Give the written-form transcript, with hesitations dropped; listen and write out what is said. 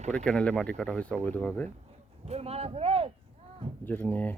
করে ক্যানেলে মাটি কাটা হয়েছে অবৈধভাবে, যেটা নিয়ে।